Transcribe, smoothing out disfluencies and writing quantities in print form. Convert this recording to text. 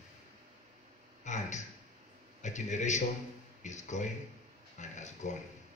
And a generation is going and has gone.